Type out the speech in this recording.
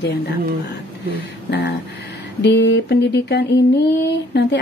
Yang dapat. Nah, di pendidikan ini nanti.